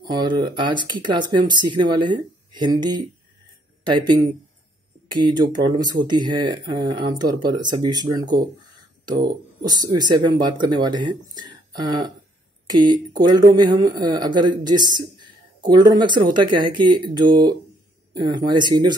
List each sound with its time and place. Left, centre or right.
0.0 s speech: centre
3.8 s speech: centre
5.2 s speech: centre
9.7 s speech: centre